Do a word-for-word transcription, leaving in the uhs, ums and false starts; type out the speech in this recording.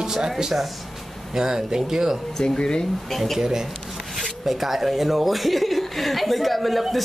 Sa ate sa. Yan, thank you. Thank you rin. Thank you rin. May ka, may ano ko. May ka malaptos.